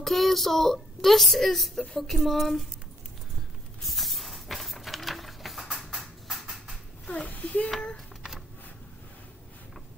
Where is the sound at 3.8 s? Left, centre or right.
Centre.